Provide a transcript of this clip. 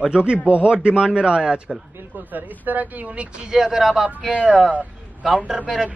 और जो कि बहुत डिमांड में रहा है आजकल। बिल्कुल सर, इस तरह की यूनिक चीजें अगर आप आपके काउंटर पे रख।